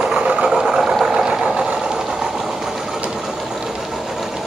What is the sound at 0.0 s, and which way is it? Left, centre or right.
Vehicle, right.